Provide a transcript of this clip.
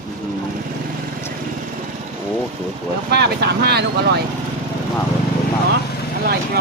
อืม โอ้สวยสวย เอาป้าไป35ลูกอร่อย สวยมากเลยสวยมาก เนาะอร่อยกรอบ